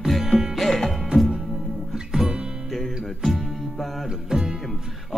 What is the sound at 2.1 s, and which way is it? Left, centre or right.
Music, right.